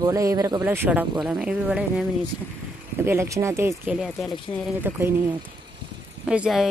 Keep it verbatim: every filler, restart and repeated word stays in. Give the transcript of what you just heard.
बोला, ये मेरे को बोला शट अप बोला। मैं भी बोला, मैं मिनिस्टर अभी इलेक्शन आते हैं, इसके लिए आते हैं, इलेक्शन आएंगे तो कोई नहीं आते। मैं।